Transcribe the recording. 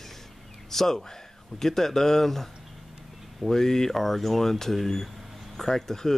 So we get that done. We are going to crack the hood.